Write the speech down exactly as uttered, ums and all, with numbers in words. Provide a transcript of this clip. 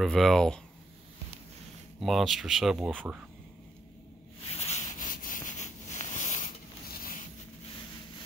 Revel monster subwoofer.